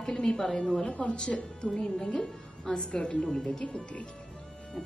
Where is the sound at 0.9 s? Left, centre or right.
Left.